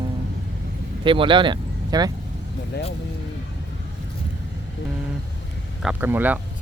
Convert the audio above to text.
เทหมดแล้วเนี่ย ใช่ไหม หมดแล้วมัน กลับกันหมดแล้ว